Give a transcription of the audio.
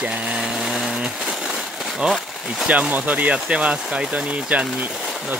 じゃーん。お、いっちゃんもソリやってます。カイト兄ちゃんに乗せ